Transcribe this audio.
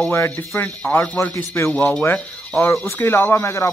हुआ है, different art work इस पे हुआ हुआ है। और उसके अलावा मैं अगर